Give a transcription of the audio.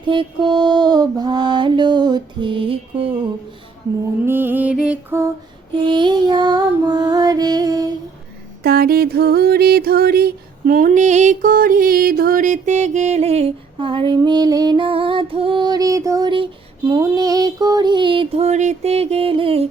থেকো ভালো থেকো, মনে রেখো হে আমারে। তারে ধরি ধরি মনে করি ধরতে গেলে আর মেলে না, ধরি ধরি মনে করি ধরতে গেলে।